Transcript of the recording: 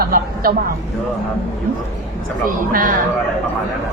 ำหรับเจ้าบ่าว เยอะครับเยอะสำหรับผม สี่ห้า เยอะอะไรประมาณนั้นนะ